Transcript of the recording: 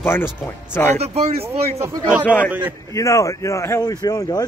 Bonus point. So Oh, the bonus points! I forgot. That's right. You know it. You know, how are we feeling, guys?